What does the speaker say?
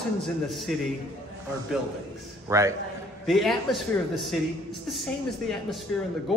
In the city are buildings. Right. The atmosphere of the city is the same as the atmosphere in the